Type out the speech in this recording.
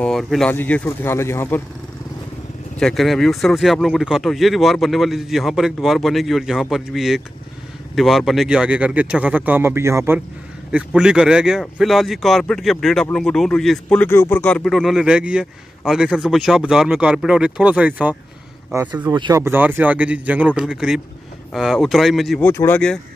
और फिलहाल ये सूरत हाल है यहाँ पर, चेक करें। अभी उस तरफ से आप लोगों को दिखाता हूँ, ये दीवार बनने वाली थी, यहाँ पर एक दीवार बनेगी और यहाँ पर भी एक दीवार बनेगी आगे करके। अच्छा खासा काम अभी यहाँ पर इस पुली का रह गया। फिलहाल जी कारपेट की अपडेट आप लोगों को दूँ तो ये इस पुल के ऊपर कारपेट होने वाली रह गई है। आगे सरसों शाह बाज़ार में कारपेट है और एक थोड़ा सा हिस्सा सरसों शाह बाज़ार से आगे जी जंगल होटल के करीब उतराई में जी वो छोड़ा गया है।